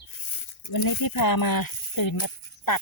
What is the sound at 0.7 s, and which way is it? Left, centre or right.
Speech, left.